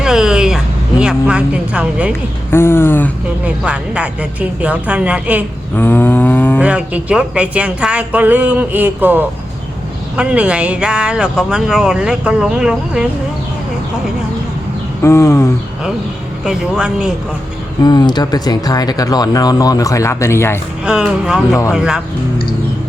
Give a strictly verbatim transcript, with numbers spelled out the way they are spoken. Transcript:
เลยอ่ะเงียบมาจนเท่าเดี๋ยวนี้ เออ จนไม่ฝันได้แต่ทีเดียวเท่านั้นเอง อ๋อ เราจะจดไปเชียงทายก็ลืมอีกก็มันเหนื่อยได้แล้วก็มันร้อนแล้วก็หลงหลงลืมลืมไม่ค่อยได้ อืม เออไปดูอันนี้ก่อน อืมจะเป็นเสียงไทยแต่ก็ร้อนนอนนอนไม่ค่อยรับเลยนี่ยาย เออน้องไม่ค่อยรับ อืม